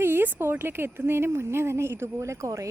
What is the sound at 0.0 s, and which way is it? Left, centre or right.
Speech, right.